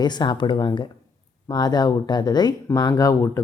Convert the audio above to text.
சாப்பிடுவாங்க. மாதா ஊட்டாததை மாங்காய் ஊட்டும்.